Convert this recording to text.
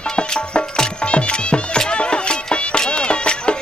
(no speech)